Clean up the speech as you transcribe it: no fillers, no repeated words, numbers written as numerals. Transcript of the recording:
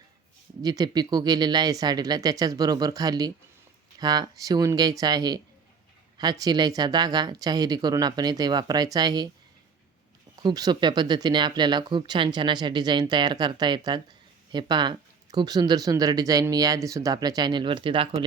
जिथे पिको केलेला आहे साडीला त्याच्याचबरोबर खाली हा शिवून घ्यायचा आहे. हा शिलाईचा धागा चाहेरी करून आपण इथे वापरायचा आहे. खूप सोप्या पद्धतीने आपल्याला खूप छान छान अशा डिझाईन तयार करता येतात. हे पहा, खूप सुंदर सुंदर डिझाईन मी याआधीसुद्धा आपल्या चॅनेलवरती दाखवले.